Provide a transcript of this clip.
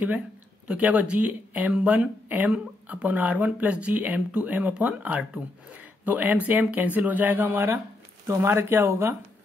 है। तो क्या होगा, G M1 M upon R1 plus G M2 M upon R2। तो एम से एम कैंसिल हो जाएगा हमारा, तो हमारा क्या होगा?